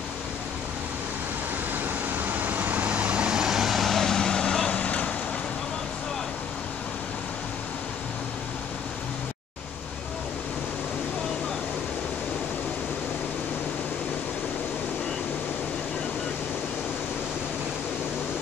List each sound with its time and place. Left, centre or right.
1.7 s vehicle: right; by 4.7 s centre
4.7 s vehicle: left